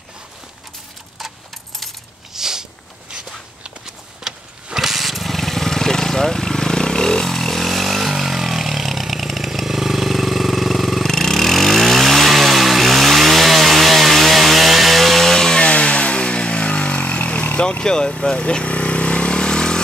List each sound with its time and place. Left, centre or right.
2.3 s a sound: centre
3.8 s a sound: centre
4.8 s vehicle: centre
11.1 s vehicle: centre
15.6 s vehicle: left
17.6 s vehicle: left